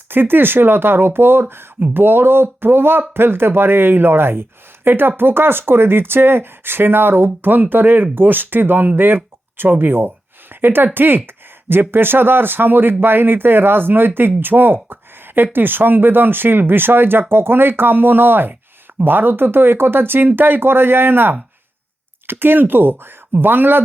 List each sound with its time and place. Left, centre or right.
0.1 s speech: right